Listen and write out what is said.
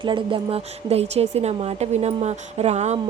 మాట్లాడొద్దమ్మా, దయచేసి నా మాట వినమ్మా, రా అమ్మా.